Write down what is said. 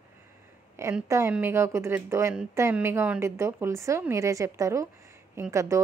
ఎంత ఎమ్మిగా కుదిరిద్దో, ఎంత ఎమ్మిగా ఉండిద్దో పులుసు మీరే చెప్తారు. ఇంకా.